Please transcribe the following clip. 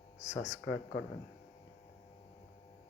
Subscribe করবেন।